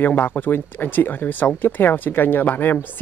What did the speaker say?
Ông bà cô chú anh chị ở những sóng tiếp theo trên kênh Bản Em.